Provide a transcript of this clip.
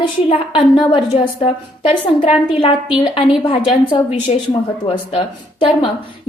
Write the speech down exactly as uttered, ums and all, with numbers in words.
एकादशीला अन्न वर्ज्य असतं, तर संक्रांतीला तीळ आणि भाज्यांचं विशेष महत्व असतं. तर मग.